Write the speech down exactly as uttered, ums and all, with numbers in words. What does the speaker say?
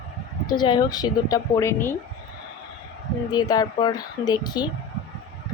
তো যাই হোক, সিঁদুরটা পরে নিই, দিয়ে তারপর দেখি।